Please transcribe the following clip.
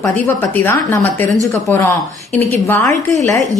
பதிவை பத்தி தான் நம்ம தெரிஞ்சுக்க போறோம். இன்னைக்கு வாழ்க்கையில